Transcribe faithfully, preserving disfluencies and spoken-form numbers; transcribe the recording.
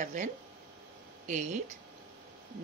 Seven, eight.